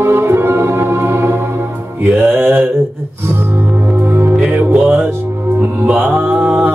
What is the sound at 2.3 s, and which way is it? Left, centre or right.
Mantra, right.